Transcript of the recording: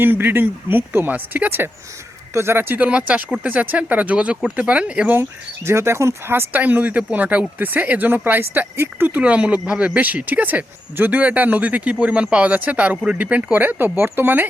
Inbreeding মুক্ত মাছ, ঠিক আছে? তো যারা চিতল মাছ চাষ করতে চাচ্ছেন তারা যোগাযোগ করতে পারেন। এবং যেহেতু এখন ফার্স্ট টাইম নদীতে পোনাটা উঠতেছে, এজন্য প্রাইসটা একটু তুলনামূলকভাবে বেশি, ঠিক আছে? যদিও এটা নদীতে কি পরিমাণ পাওয়া যাচ্ছে তার উপরে ডিপেন্ড করে। তো বর্তমানে